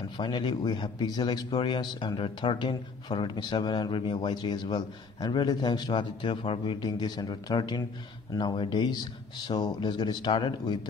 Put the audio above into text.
And finally, we have Pixel Experience Android 13 for Redmi 7 and Redmi Y3 as well. And really thanks to Aditya for building this Android 13 nowadays. So let's get started with.